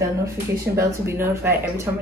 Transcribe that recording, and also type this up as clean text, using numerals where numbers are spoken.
The notification bell to be notified every time.